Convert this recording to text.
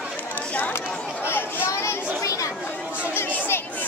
Sean and Sabrina. They're 6.